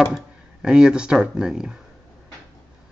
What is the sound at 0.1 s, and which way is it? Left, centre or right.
Speech, centre.